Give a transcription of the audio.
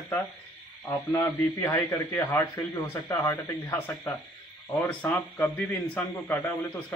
अपना BP high करके heart fail भी हो सकता है, हार्ट अटैक भी आ सकता है। और सांप कभी भी इंसान को काटा बोले तो उसका।